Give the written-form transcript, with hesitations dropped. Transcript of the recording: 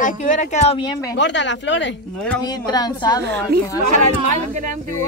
Aquí hubiera quedado bien, ve. Gorda las flores. Y transado. Para el mal que le han.